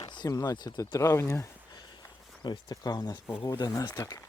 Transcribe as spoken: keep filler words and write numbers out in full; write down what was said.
сімнадцяте травня. Ось така у нас погода. Нас так.